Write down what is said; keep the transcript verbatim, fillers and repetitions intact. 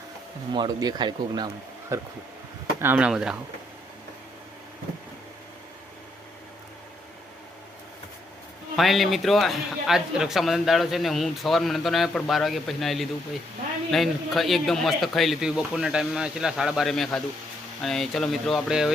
મોડું દેખાય કોક નામ હરખું, આમણામ જ રાખો. ફાઇનલી મિત્રો, આજ રક્ષાબંધન દાડો છે ને હું સવારમાં નતો નાહ્યો, પણ બાર વાગે પછી નાહી લીધું. પછી નહીં, એકદમ મસ્ત ખાઈ લીધું. બપોરના ટાઈમમાં છેલ્લા સાડા બારે મેં ખાધું. અને ચલો મિત્રો, આપણે હવે.